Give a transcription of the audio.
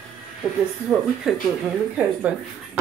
But this is what we cook with when we cook. But